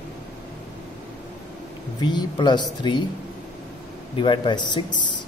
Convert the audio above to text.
V plus 3 divided by 6.